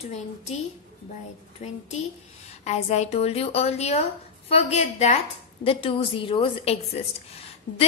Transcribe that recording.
20 by 20. As I told you earlier, forget that the two zeros exist.